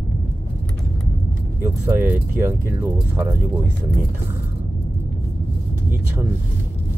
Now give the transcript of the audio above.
역사의 뒤안길로 사라지고 있습니다.